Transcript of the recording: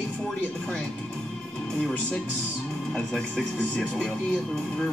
840 at the crank, and you were six. I was like 650 at the wheel. 650 at the rear.